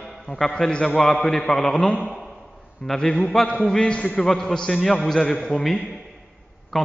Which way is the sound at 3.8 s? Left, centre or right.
Left.